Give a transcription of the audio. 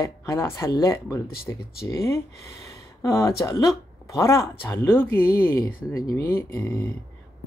하나 살래? 뭐 이런 뜻이 되겠지. 자, look, 봐라. 자, look이 선생님이